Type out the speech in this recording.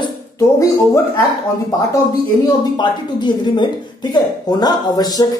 तो भी overt act on the part of the any of the party to the agreement, ठीक है, होना आवश्यक।